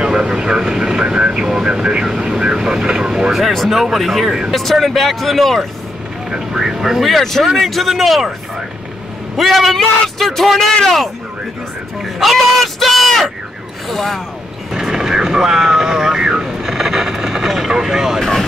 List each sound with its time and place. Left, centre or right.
0.0 s vehicle: right
0.3 s speech: centre
3.5 s speech: centre
6.3 s speech: centre
9.4 s speech: centre
12.0 s speech: centre
14.7 s vehicle: centre